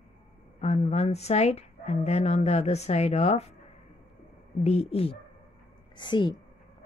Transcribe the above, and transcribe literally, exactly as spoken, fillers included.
on one side and then on the other side of D E. C.